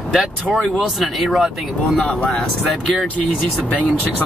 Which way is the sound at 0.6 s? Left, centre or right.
Centre.